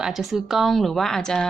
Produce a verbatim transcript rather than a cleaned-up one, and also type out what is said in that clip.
อาจจะซื้อกล้องหรือว่าอาจจะ